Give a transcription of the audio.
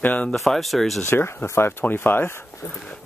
And the 5 Series is here, the 525.